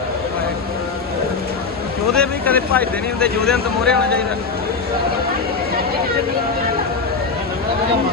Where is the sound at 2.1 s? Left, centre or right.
Centre.